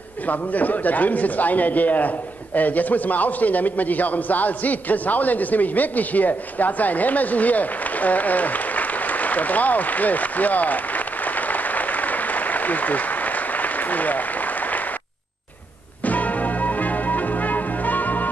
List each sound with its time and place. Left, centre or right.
0.3 s a man's voice: left
11.3 s applause: left
16.1 s music: left